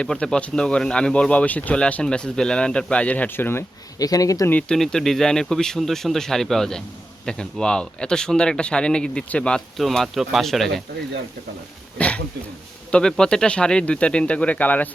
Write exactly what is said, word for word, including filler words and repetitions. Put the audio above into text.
পরতে পছন্দ করেন, আমি বলবো অবশ্যই চলে আসেন মেসেজ বেলাল এন্টারপ্রাইজের হেড শোরুমে। এখানে কিন্তু নিত্য নিত্য ডিজাইনের খুবই সুন্দর সুন্দর শাড়ি পাওয়া যায়। দেখেন, ওয়াও, এত সুন্দর একটা শাড়ি নাকি দিচ্ছে মাত্র মাত্র পাঁচশো টাকায়। এই যে আরেকটা কালার, এটা খুলতে হবে। তবে প্রত্যেকটা শাড়ির দুইটা তিনটা করে কালার আছে।